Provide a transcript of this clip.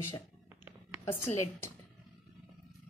First let.